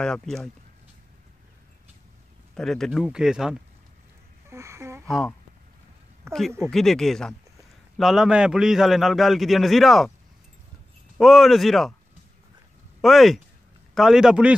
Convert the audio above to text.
آیا پیا۔ تیݙے تے ݙو کیس ہن۔ ہاں۔ او کیندے کیس ہن؟ لالا، میں پولیس والے نال ڳالھ کیتی ہے۔ نصیرا، او نصیرا، اوئے، کالی the police.